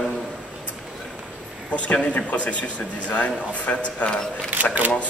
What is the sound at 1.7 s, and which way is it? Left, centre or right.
A man's voice, left.